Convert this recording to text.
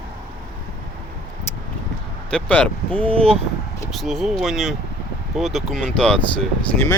Тепер по обслуговуванню, по документації. З